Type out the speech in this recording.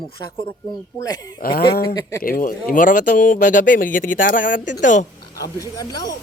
Musako ro kong pula. Ah, kay imo ra ba tong bagabi magigitara ka dito. Abis adlaw.